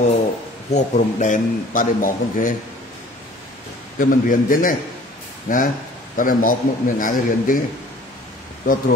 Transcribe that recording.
ហួសព្រំដែនបដិមោក្ខហ្នឹងគេ គេមិនរៀនអញ្ចឹងទេណា បដិមោក្ខមានថ្ងៃរៀនអញ្ចឹងទេ។ ក៏